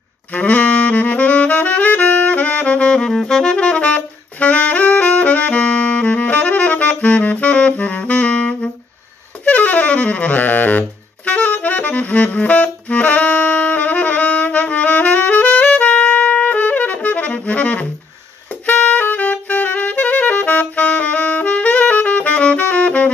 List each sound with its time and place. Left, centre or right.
0.3 s saxophone: left
3.1 s saxophone: centre
3.5 s saxophone: left
18.7 s music: left